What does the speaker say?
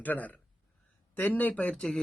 தென்னை பயிர்ச்செய்கை.